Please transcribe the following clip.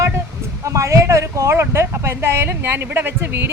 മഴയുടെ ഒരു കോളുണ്ട്. അപ്പോൾ എന്തായാലും ഞാൻ ഇവിടെ വെച്ച് വീഡിയോ.